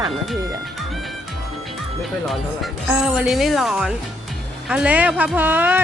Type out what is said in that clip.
3 นาทีอะ ไม่ค่อยร้อนเท่าไหร่นะ เออวันนี้ไม่ร้อน เอาเร็วพาเพลิน